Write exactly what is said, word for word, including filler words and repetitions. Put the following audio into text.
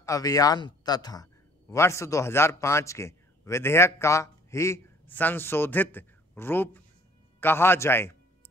अभियान तथा वर्ष दो हज़ार पाँच के विधेयक का ही संशोधित रूप कहा जाए।